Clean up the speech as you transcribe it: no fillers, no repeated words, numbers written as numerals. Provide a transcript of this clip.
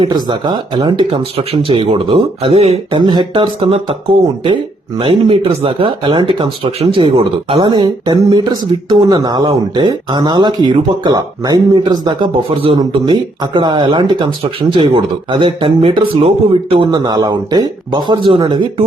Metres దాకా ఎలాంటి construction చేయకూడదు. అదే 10 హెక్టార్స్ కన్నా తక్కువ ఉంటే 9 మీటర్స్ దాకా ఎలాంటి కన్స్ట్రక్షన్ చేయకూడదు. అలానే 10 మీటర్స్ విడ్త్ ఉన్న నాలా ఉంటే ఆ నాలాకి ఇరుపక్కల 9 మీటర్స్ దాకా బఫర్ జోన్ ఉంటుంది. అక్కడ ఎలాంటి కన్స్ట్రక్షన్ చేయకూడదు. అదే 10 మీటర్స్ లోపు విడ్త్ ఉన్న నాలా ఉంటే బఫర్ జోన్ అనేది 2